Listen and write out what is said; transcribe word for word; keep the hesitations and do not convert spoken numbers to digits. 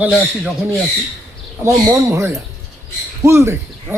সকালে আসি, যখনই আসি আমার মন ভরে যায় ফুল দেখে।